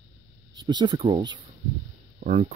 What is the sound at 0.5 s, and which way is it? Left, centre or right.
Speech, centre.